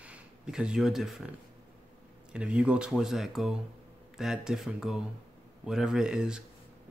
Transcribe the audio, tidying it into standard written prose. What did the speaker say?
Because you're different. And if you go towards that goal, that different goal, whatever it is,